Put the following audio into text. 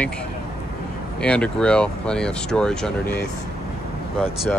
And a grill, plenty of storage underneath. But